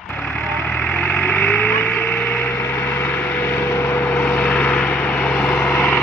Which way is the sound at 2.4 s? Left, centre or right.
Left.